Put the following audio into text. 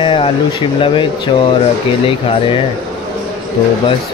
आलू शिमला मिर्च और अकेले ही खा रहे हैं। तो बस।